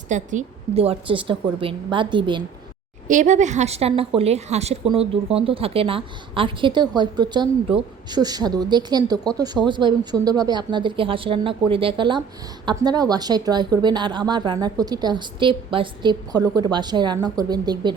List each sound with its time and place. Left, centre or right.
0.1 s a woman's voice: right
3.1 s a woman's voice: right